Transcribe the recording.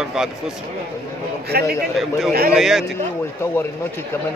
بعد فوز. خليك أمنياتك. ويطور النادي كمان.